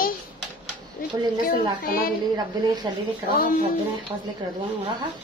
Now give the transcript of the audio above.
كل الناس اللي على القناة بيقولوا لي ربنا يخلي لك رهف، ربنا يحفظ لك رضوان ورهف.